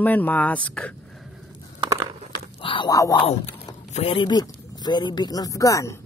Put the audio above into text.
Man mask. Wow, wow, wow. Very big, very big Nerf gun.